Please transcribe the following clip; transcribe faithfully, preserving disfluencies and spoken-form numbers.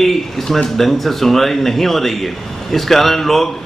इसमें ढंग से सुनवाई नहीं हो रही है, इस कारण लोग।